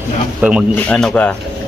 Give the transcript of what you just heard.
Pag mag ano ka.